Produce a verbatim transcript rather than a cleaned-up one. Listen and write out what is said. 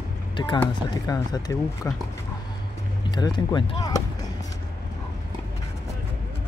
Te cansa, te cansa, te busca y tal vez te encuentra.